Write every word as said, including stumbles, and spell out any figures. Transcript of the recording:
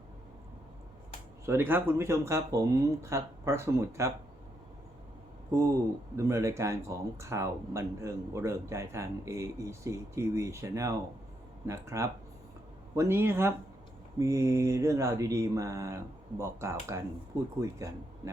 สวัสดีครับคุณผู้ชมครับ ผมทัศน์พระสมุทรครับ ผู้ดำเนินรายการของข่าวบันเทิงเริงใจทาง เอ อี ซี ที วี Channel นะครับ วันนี้นะครับมีเรื่องราวดีๆมาบอกกล่าวกันพูดคุยกันนะ